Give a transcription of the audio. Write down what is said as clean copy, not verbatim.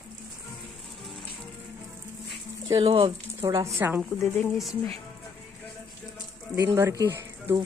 चलो अब थोड़ा शाम को दे देंगे इसमें, दिन भर की धूप।